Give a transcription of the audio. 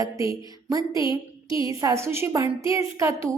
लागते. म्हणते की सासूशी भांडतीयस का तू?